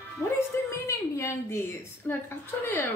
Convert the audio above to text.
What is the meaning behind this? Like, actually, I